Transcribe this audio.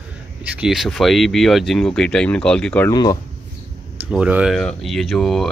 इसकी सफाई भी आज दिन को कई टाइम निकाल के कर लूँगा। और ये जो।